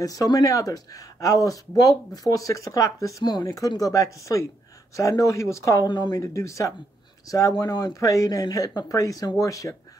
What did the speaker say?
And so many others. I was woke before 6 o'clock this morning, couldn't go back to sleep. So I know he was calling on me to do something. So I went on and prayed and had my praise and worship.